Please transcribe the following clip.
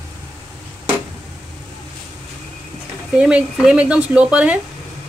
Flame एकदम slow पर है।